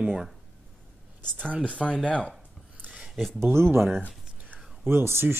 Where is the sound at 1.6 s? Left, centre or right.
Left.